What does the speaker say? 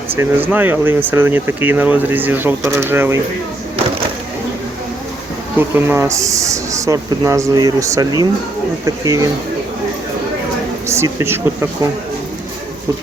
Це не знаю, але він всередині такий на розрізі жовто-рожевий. Тут у нас сорт під назвою Єрусалім. Ось такий він. Сіточку таку. Тут.